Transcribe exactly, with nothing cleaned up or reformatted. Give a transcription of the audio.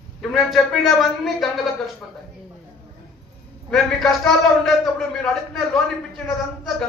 ఇప్పుడు మేము చెప్పిండేవన్నీ గంగలో కలిసిపోతాయి. మేము మీ కష్టాల్లో ఉండేటప్పుడు మీరు అడిగిన లోన్ ఇప్పించినదంతా.